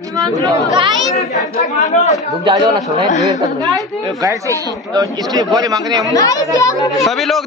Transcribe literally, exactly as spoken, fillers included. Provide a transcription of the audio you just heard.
रुक जाओ ना, थोड़े देर तक। गाइस इसके बोरे मांग रहे हैं हम सभी लोग।